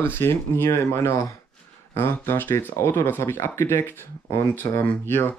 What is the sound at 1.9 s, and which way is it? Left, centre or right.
Speech, left.